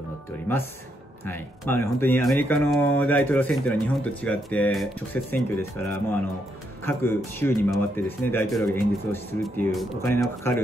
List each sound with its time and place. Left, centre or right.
1.2 s speech: centre